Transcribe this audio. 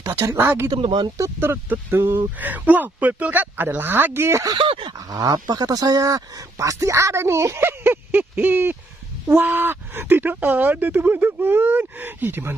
Kita cari lagi teman-teman. Wah, betul kan? Ada lagi. Apa kata saya? Pasti ada nih. Wah, tidak ada teman-teman. Ih, di mana?